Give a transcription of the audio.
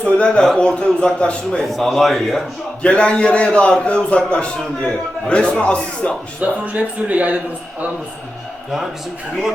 Söylerler ortaya uzaklaştırmayın. Salah'ı ya. Gelen yere ya da arkaya uzaklaştırın diye. Resmen asist yapmışlar. Zaten hoca hep söylüyor yayda dursun, adam dursun diye. Ya bizim turnuva.